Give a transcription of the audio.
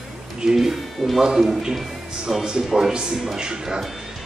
de um adulto, senão você pode se machucar.